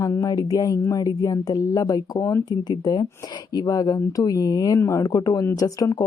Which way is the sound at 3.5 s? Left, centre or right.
Left.